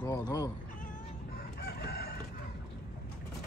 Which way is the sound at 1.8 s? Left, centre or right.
Left.